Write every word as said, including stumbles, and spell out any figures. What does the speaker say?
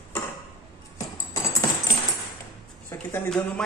Isso aqui tá me dando uma